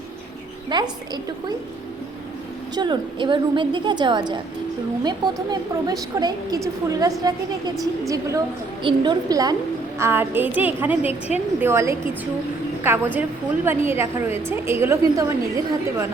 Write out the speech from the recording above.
ব্যাস এটুকুই। চলুন এবার রুমের দিকে যাওয়া যাক। রুমে প্রথমে প্রবেশ করে কিছু ফুল গাছ রেখেছি, যেগুলো ইনডোর প্ল্যান্ট। আর এই যে এখানে দেখছেন দেওয়ালে কিছু কাগজের ফুল বানিয়ে রাখা রয়েছে, এগুলো কিন্তু আমার নিজের হাতে বানানো।